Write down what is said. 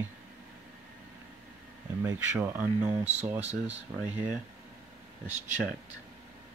And make sure unknown sources right here is checked.